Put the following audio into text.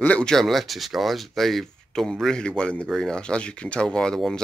The Little Gem lettuce, guys, they've done really well in the greenhouse, as you can tell by the ones